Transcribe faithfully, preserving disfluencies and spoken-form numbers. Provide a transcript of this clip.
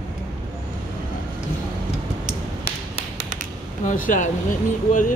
No, sha, me, me, was.